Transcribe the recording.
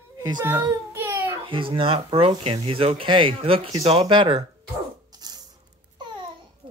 He's not broken. He's okay. Look, he's all better.